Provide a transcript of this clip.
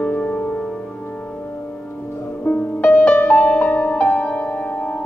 (no speech)